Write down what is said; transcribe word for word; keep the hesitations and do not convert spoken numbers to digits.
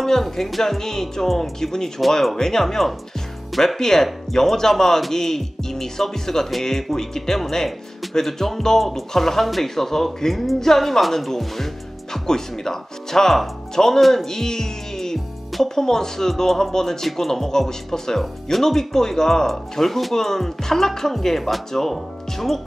하면 굉장히 좀 기분이 좋아요. 왜냐하면 랩비엣 영어 자막이 이미 서비스가 되고 있기 때문에 그래도 좀 더 녹화를 하는 데 있어서 굉장히 많은 도움을 받고 있습니다. 자, 저는 이 퍼포먼스도 한 번은 짚고 넘어가고 싶었어요. 유노빅보이가 결국은 탈락한 게 맞죠. 주목.